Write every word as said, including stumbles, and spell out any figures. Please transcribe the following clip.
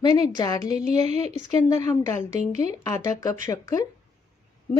मैंने जार ले लिया है, इसके अंदर हम डाल देंगे आधा कप शक्कर।